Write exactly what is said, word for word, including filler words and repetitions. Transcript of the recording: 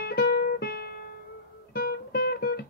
(no speech)